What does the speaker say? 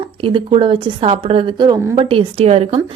இது கூட வச்சு சாப்பிட்றதுக்கு ரொம்ப டேஸ்டியாக இருக்கும்.